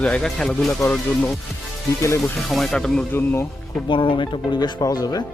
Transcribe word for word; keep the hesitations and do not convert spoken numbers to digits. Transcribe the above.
জায়গা খেলাধুলা করার জন্য, বিকেলে বসে সময় কাটানোর জন্য খুব মনোরম একটা পরিবেশ পাওয়া যাবে।